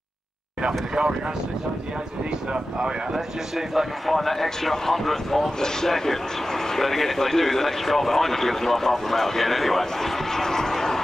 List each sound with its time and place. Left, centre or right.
0.6 s speech: right
4.1 s speech: centre